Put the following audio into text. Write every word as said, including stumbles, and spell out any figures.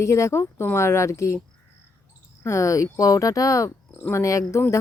এদিকে দেখো তোমার আর কি পরোটাটা মানে একদম।